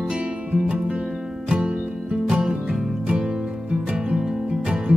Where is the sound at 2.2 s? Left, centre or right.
Centre.